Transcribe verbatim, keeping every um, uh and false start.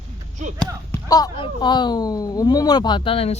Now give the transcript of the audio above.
아, 아우, 온몸으로 받아내는.